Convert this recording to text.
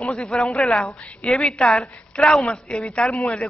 Como si fuera un relajo y evitar traumas y evitar muerte.